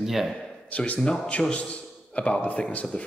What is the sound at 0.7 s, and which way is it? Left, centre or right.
A man's voice, left.